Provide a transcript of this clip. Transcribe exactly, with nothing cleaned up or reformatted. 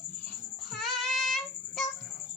Thank.